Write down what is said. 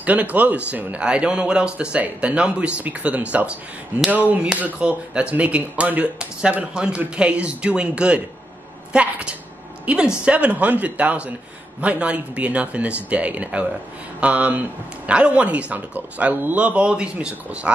Gonna close soon. I don't know what else to say. The numbers speak for themselves. No musical that's making under 700K is doing good. Fact. Even 700,000 might not even be enough in this day and era. I don't want Hadestown to close. I love all these musicals.